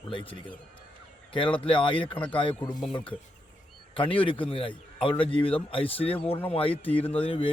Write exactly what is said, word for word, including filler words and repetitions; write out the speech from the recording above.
വിളയിച്ചിരിക്കുന്നത്. കേരളത്തിലെ ആയിരക്കണക്കായ കുടുംബങ്ങൾക്ക് കണിയൊരുക്കുന്നതിനായി, അവരുടെ ജീവിതം ഐശ്വര്യപൂർണ്ണമായി തീരുന്നതിന്.